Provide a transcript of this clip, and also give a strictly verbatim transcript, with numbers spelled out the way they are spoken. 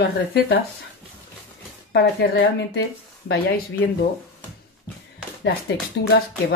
Las recetas para que realmente vayáis viendo las texturas que